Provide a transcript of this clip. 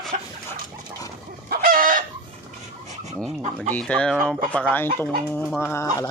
Naghihintay na naman papakain tong mga alaga.